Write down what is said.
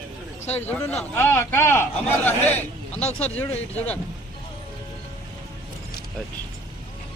ఒకసారి చూడండి అన్న. ఒకసారి చూడు, ఇటు చూడండి. రైట్.